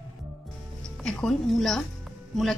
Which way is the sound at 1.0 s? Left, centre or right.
Centre.